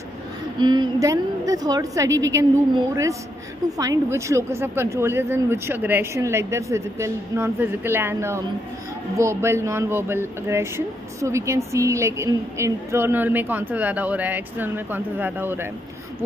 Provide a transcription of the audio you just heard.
Then the third study we can do more is to find which locus of control is in which aggression, like their physical, non-physical and verbal, non-verbal aggression. So we can see like in internal में कौन सा ज़्यादा हो रहा है, external में कौन सा ज़्यादा हो रहा है.